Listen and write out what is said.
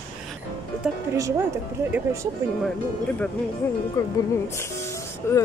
Так переживаю, так переживаю. Я, конечно, все понимаю. Ну, ребят, ну как бы, ну.